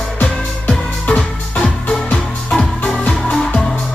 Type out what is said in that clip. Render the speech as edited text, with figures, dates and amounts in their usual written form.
(no speech)